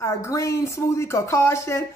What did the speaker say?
Our green smoothie concoction.